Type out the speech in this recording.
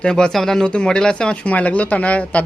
তো আমি বলছি আমাদের নতুন মডেল আছে, আমার সময় লাগলো, তারা।